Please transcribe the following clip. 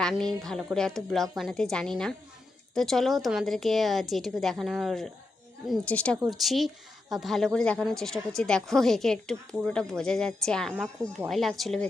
আমি ভালো করে অত ব্লগ বানাতে জানি না। তো চলো তোমাদেরকে যেটুকু দেখানোর চেষ্টা করছি, ভালো করে দেখানোর চেষ্টা করছি। দেখো একে একটু পুরোটা বোঝা যাচ্ছে। আর আমার খুব ভয় লাগছিলো।